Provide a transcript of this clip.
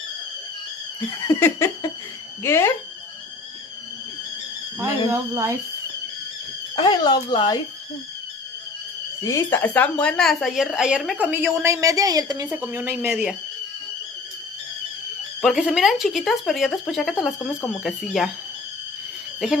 Good? I love life. I love life. Sí, están buenas. Ayer me comí yo una y media y él también se comió una y media. Porque se miran chiquitas, pero ya después ya que te las comes como que sí ya. Dejen.